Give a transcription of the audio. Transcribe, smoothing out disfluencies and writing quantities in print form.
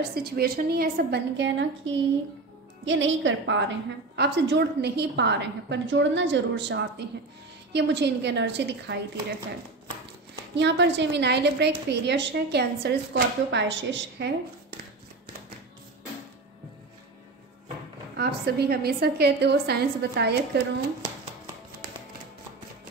Situation ही ऐसा बन गया ना कि ये नहीं कर पा रहे हैं, आपसे जुड़ नहीं पा रहे हैं, पर जुड़ना ज़रूर चाहते हैं। ये मुझे इनकी एनर्जी दिखाई दे रहा है। यहाँ पर जेमिनाई, लिब्रा, एक्वेरियस है, कैंसर, स्कॉर्पियो, पाइसेस है। आप सभी हमेशा कहते हो साइंस बताया करूँ।